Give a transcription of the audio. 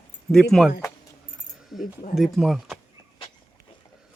Deepmal. Deepmal.